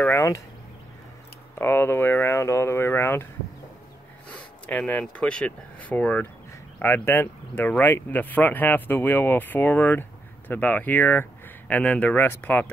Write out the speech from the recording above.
Around, all the way around, all the way around, and then push it forward. I bent the front half of the wheelwell forward to about here, and then the rest popped